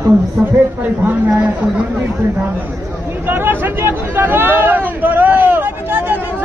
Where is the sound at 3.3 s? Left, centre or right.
Right.